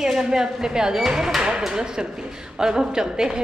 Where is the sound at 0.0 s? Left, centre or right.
Centre.